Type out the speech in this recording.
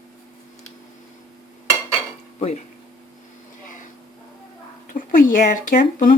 Buyurun. Turpu yeyərkən bunun.